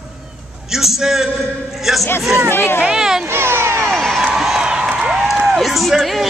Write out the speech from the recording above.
You said, yes, we can. We can. Yes, we did.